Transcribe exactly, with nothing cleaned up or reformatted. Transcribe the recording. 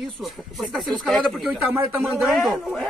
Isso. Você está sendo escalada porque o Itamar está mandando. Não é, não é.